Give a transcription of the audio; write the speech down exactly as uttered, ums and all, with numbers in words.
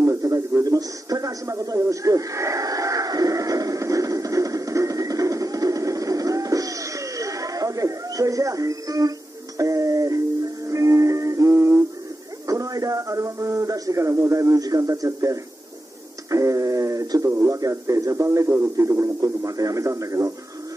叩いてくれてます。高橋誠、よろしく。 OK、それじゃあ、えー、うんこの間アルバム出してからもうだいぶ時間経っちゃって、えー、ちょっと訳あってジャパンレコードっていうところも今度またやめたんだけど。